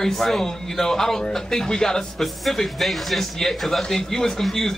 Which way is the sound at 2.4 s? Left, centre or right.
Centre.